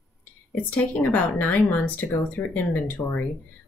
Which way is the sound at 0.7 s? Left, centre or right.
Left.